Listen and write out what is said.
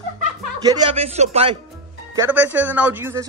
Queria ver seu pai. Quero ver seu Enaldinho, você.